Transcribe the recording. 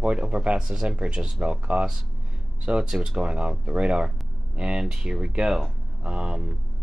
Avoid overpasses and bridges at all costs. So let's see what's going on with the radar. And here we go.